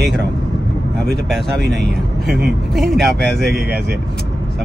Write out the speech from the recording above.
देख रहा हूँ, अभी तो पैसा भी नहीं है। बिना पैसे के कैसे।